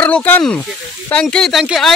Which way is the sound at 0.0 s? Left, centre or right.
Centre.